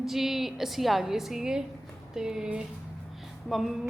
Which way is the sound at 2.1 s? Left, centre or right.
Centre.